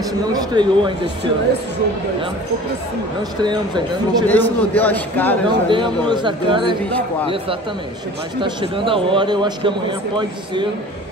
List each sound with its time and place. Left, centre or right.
0.3 s a man's voice: centre
3.3 s a man's voice: centre
4.3 s a man's voice: centre
5.5 s a man's voice: centre
6.9 s a man's voice: centre
8.4 s a man's voice: centre